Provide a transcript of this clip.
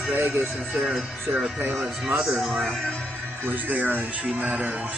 Vegas, and Sarah Palin's mother-in-law was there, and she met her, and